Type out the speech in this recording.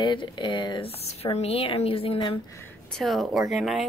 It is, for me, I'm using them to organize.